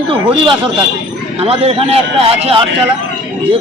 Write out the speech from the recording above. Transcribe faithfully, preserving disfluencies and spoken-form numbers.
কিন্তু হরিবাসর থাকে। আমাদের এখানে একটা আছে আটচালা যে।